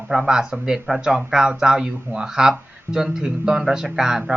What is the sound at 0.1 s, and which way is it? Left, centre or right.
Speech, centre.